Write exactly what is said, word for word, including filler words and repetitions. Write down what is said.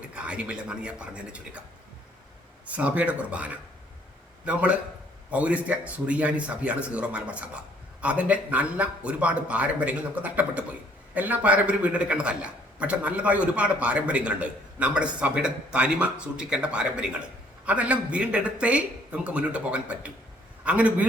കാര്യമില്ലെന്നാണ് ഞാൻ പറഞ്ഞതിന്റെ ചുരുക്കം. സഭയുടെ കുർബാന, നമ്മൾ പൗരസ്ത്യ സുറിയാനി സഭയാണ് സീറോ മലബാർ സഭ. അതിന്റെ നല്ല ഒരുപാട് പാരമ്പര്യങ്ങൾ നമുക്ക് നഷ്ടപ്പെട്ടു പോയി. എല്ലാ പാരമ്പര്യവും വീണ്ടെടുക്കേണ്ടതല്ല, പക്ഷെ നല്ലതായ ഒരുപാട് പാരമ്പര്യങ്ങളുണ്ട്. നമ്മുടെ സഭയുടെ തനിമ സൂക്ഷിക്കേണ്ട പാരമ്പര്യങ്ങൾ, അതെല്ലാം വീണ്ടെടുത്തേ നമുക്ക് മുന്നോട്ട് പോകാൻ പറ്റൂ. അങ്ങനെ.